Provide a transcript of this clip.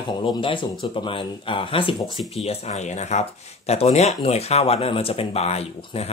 ของลมได้สูงสุดประมาณ50-60 psi นะครับ แต่ตัวเนี้ยหน่วยค่าวัดมันจะเป็นบาร์อยู่นะฮะ